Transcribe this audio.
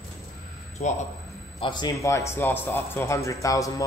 I've seen bikes last up to 100,000 miles.